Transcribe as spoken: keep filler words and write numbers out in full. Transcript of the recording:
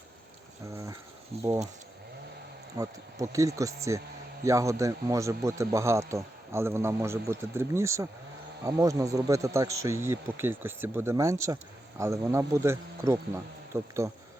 Е, бо от по кількості ягоди може бути багато, але вона може бути дрібніша. А можна зробити так, що її по кількості буде менша, але вона буде крупна. Тобто.